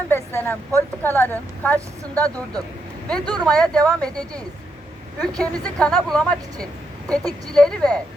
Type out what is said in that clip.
Beslenen politikaların karşısında durduk ve durmaya devam edeceğiz. Ülkemizi kana bulamak için tetikçileri ve